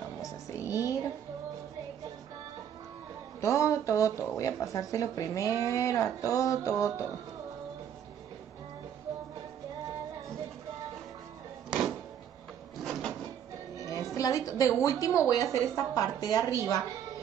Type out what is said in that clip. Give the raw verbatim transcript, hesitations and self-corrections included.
Vamos a seguir. Todo, todo, todo. Voy a pasárselo primero a todo, todo, todo. Este ladito. De último voy a hacer esta parte de arriba.